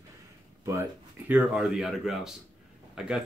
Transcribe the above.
But here are the autographs. I got